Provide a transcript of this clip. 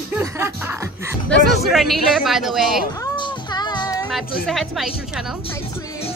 This is Renilo, by the way. Oh, hi. My boo, say hi to my YouTube channel. Hi, twin.